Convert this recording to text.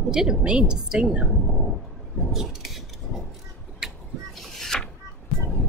He didn't mean to sting them.